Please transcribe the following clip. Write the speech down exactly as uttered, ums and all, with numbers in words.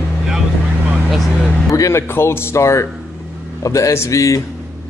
That was pretty fun. That's it. We're getting a cold start of the S V.